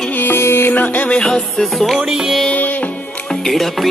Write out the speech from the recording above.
ना एवें हस सोहणिए, केड़ा।